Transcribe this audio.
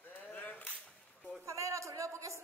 네. 카메라 돌려보겠습니다.